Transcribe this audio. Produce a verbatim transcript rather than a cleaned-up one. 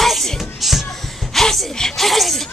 Hesed, Hesed, Hesed.